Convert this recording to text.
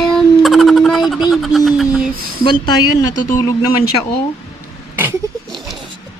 My babies. Bantayan, natutulog naman siya, oh.